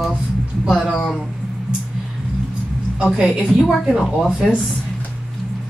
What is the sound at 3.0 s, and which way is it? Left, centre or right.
A woman's voice, centre.